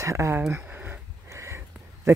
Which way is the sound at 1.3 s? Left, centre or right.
Right.